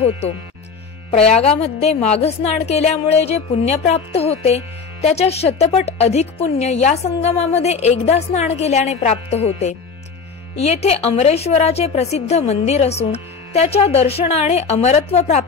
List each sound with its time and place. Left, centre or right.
1.1 s a woman's voice: centre